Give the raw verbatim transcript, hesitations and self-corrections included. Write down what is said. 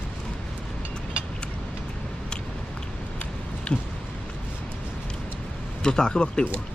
รสชาติคือบักติ๋วอะ